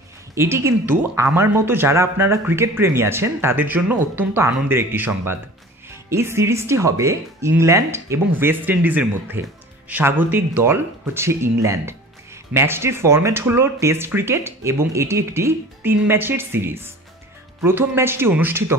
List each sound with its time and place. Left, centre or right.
0.3 s speech: centre